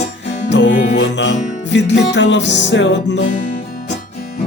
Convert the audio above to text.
то вона відлітала все одно.